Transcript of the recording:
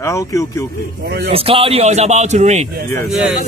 Ah, okay. It's cloudy or it's about to rain? Yes.